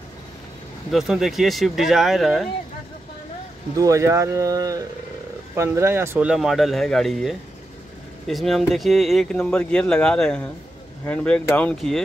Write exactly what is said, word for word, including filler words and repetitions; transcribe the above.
दोस्तों देखिए Swift Dzire है, दो हज़ार पंद्रह या सोलह मॉडल है गाड़ी ये। इसमें हम देखिए एक नंबर गियर लगा रहे हैं, hand brake down किए।